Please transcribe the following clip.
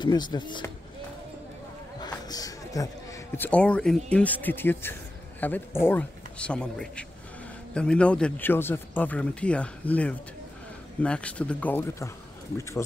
Means that it's or an institute have it or someone rich. Then we know that Joseph of Arimathea lived next to the Golgotha, which was